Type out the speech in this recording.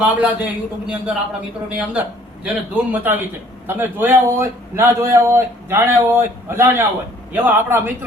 બાબલા છે યુટ્યુબની અંદર આપણા મિત્રોની અંદર જેને ધૂમ મચાવી છે. તમે જોયા હોય, ના જોયા હોય, જાણ્યા હોય, અજાણ્યા હોય, એવા આપણા મિત્ર.